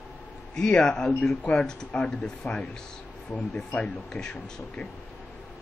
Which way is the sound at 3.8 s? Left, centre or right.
Centre.